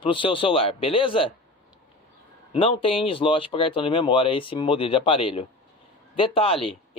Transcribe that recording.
Pro seu celular, beleza? Não tem slot para cartão de memória esse modelo de aparelho. Detalhe,